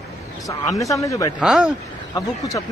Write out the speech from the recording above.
आमने सामने जो बैठे। हाँ। अब वो कुछ अपने।